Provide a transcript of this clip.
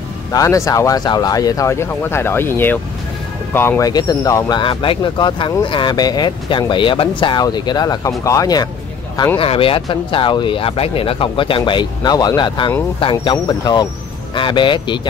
Đó, nó xào qua xào lại vậy thôi chứ không có thay đổi gì nhiều. Còn về cái tin đồn là Air Blade nó có thắng ABS trang bị ở bánh sau thì cái đó là không có nha. Thắng ABS bánh sau thì Air Blade này nó không có trang bị, nó vẫn là thắng tăng chống bình thường. ABS chỉ.